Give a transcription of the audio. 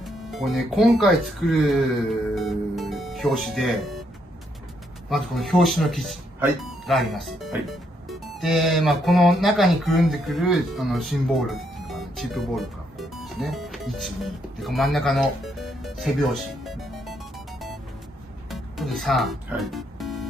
これね、今回作る表紙で、まずこの表紙の生地があります。で、まあ、この中にくるんでくるシンボールっていうのが、チップボールがこうですね。1、2。で、この真ん中の背表紙。これで3。